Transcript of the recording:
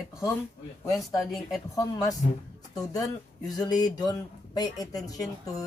At home, when studying at home, most students usually don't pay attention to.